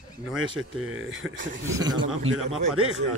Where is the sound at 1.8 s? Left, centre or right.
Centre.